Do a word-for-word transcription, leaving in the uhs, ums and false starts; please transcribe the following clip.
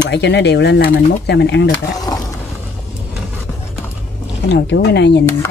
Quậy cho nó đều lên là mình múc ra mình ăn được rồi đó. Cái nồi chuối này nhìn.